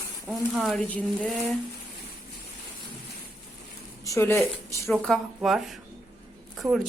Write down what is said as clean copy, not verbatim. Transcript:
Onun haricinde şöyle roka var. Kıvırcık.